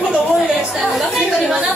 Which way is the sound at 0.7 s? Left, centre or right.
Centre.